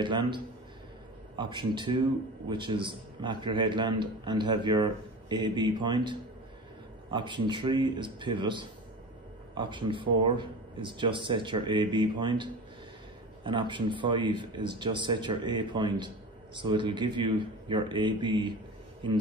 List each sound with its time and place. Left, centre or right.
0.0 s speech: centre